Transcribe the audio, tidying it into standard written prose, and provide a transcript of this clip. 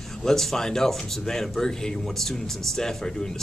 Let's find out from Savannah Berghagen what students and staff are doing to